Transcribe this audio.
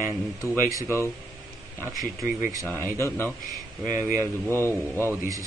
And 2 weeks ago, actually 3 weeks, I don't know, where we have the whoa, this is.